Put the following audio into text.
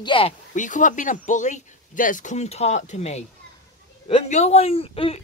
Yeah, will you come up being a bully? Just come talk to me. You're the one who.